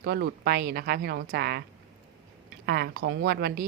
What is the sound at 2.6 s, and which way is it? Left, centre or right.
A woman's voice, right.